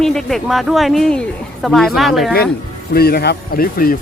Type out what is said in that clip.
มีเด็กๆมาด้วยนี่สบายมากเลยนะ มีสนามเด็กเล่นฟรีนะครับ อันนี้ฟรี